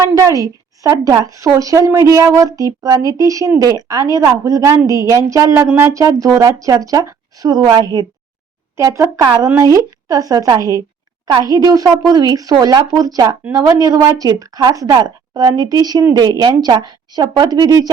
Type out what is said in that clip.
मंडळी, सध्या सोशल मीडियावरती प्रणिती शिंदे आणि राहुल गांधी यांच्या लग्नाच्या जोरात चर्चा सुरू आहेत. त्याचं कारणही तसंच आहे. काही दिवसापूर्वी सोलापूरच्या नवनिर्वाचित खासदार प्रणिती शिंदे यांच्या शपथविधीच्या.